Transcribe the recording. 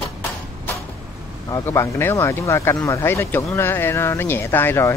Rồi các bạn nếu mà chúng ta canh mà thấy nó chuẩn, nó nhẹ tay rồi.